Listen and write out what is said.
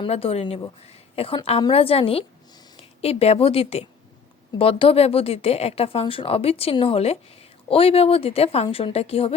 আমরা ধরে নেব। এখন আমরা জানি এই ব্যবধিতে, বদ্ধ ব্যবধিতে একটা ফাংশন অবিচ্ছিন্ন হলে ওই ব্যবধিতে ফাংশনটা কি হবে?